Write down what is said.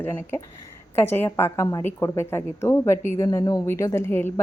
ಜನಕ್ಕೆ ಕಜ್ಜಾಯ ಪಾಕ ಮಾಡಿ ಕೊಡಬೇಕಾಗಿತ್ತು. ಬಟ್ ಇದು ನಾನು ವೀಡಿಯೋದಲ್ಲಿ.